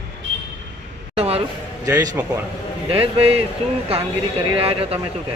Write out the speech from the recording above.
તમારું? જયેશ મકવાણા. જયેશભાઈ, શું કામગીરી કરી રહ્યા છો તમે, શું?